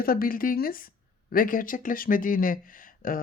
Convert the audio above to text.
Ya da bildiğiniz ve gerçekleşmediğini.